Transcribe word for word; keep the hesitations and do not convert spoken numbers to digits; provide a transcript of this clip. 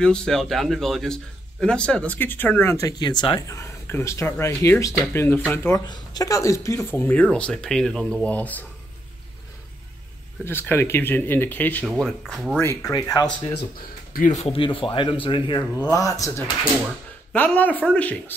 Sale down in the Villages. Enough said, let's get you turned around and take you inside. I'm gonna start right here, step in the front door. Check out these beautiful murals they painted on the walls. It just kinda gives you an indication of what a great, great house it is. Beautiful, beautiful items are in here. Lots of decor. Not a lot of furnishings.